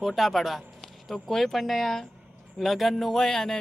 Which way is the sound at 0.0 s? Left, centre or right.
Centre.